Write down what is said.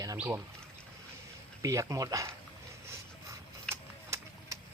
น้ำท่วม เปียกหมด